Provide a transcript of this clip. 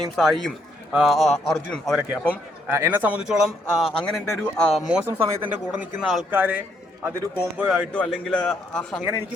സായിയും അർജുനും അവരൊക്കെ. അപ്പം എന്നെ സംബന്ധിച്ചോളം അങ്ങനെ എന്റെ ഒരു മോശം സമയത്ത് എന്റെ കൂടെ നിൽക്കുന്ന ആൾക്കാരെ അതൊരു കോംബോ ആയിട്ടോ അല്ലെങ്കിൽ അങ്ങനെ എനിക്ക്.